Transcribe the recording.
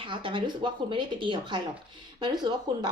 ท้าแต่ไม่รู้สึกว่าคุณไม่ได้ไปดีกับใครหรอกมันรู้สึกว่าคุณแบบ